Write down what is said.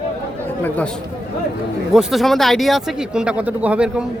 1 লাখ 10। গোস্ত সম্বন্ধে আইডিয়া আছে কি, কোনটা কতটুকু হবে এরকম?